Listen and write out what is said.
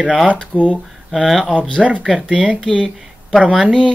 रात को ऑब्ज़र्व करते हैं कि परवाने।